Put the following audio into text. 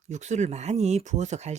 육수를 많이 부어서 갈.